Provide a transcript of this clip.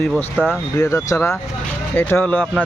বস্তা 2000 চারা। এটা হলো আপনার।